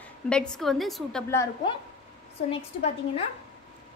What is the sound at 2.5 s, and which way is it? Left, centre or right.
Speech, left.